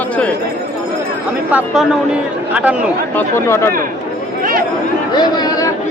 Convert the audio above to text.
আছে। আমি 55, উনি 58। 55 58।